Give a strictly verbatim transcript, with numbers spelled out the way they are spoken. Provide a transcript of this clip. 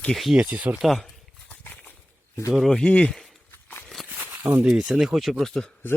Яких є ці сорта. Дорогі. Вон дивіться, не хочу просто.